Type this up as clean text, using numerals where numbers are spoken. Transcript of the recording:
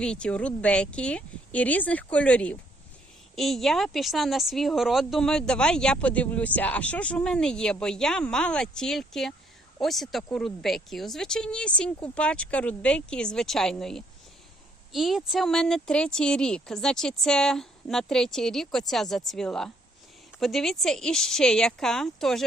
Квітів рудбекії і різних кольорів. І я пішла на свій город, думаю, давай я подивлюся, а що ж у мене є, бо я мала тільки ось таку рудбекію. Звичайнісіньку пачка рудбекії звичайної. І це у мене третій рік. Значить, це на третій рік оця зацвіла. Подивіться, іще яка теж.